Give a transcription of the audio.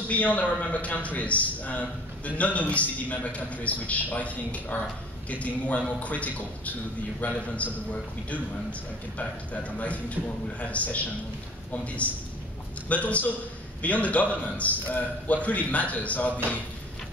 Beyond our member countries, the non-OECD member countries, which I think are getting more and more critical to the relevance of the work we do, and I'll get back to that, and I think tomorrow we'll have a session on this. But also, beyond the governments, what really matters are the